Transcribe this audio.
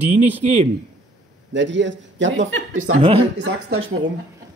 Die nicht geben. Ne, die hat noch, ich sag's gleich warum.